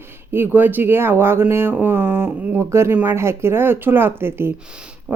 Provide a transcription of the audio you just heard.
ಈ ಗೊಜ್ಜಿಗೆ ಅವಾಗನೇ ಒಗ್ಗರ್ಣೆ ಮಾಡಿ ಹಾಕಿದ್ರೆ ಚಲೋ ಆಗ್ತೈತಿ.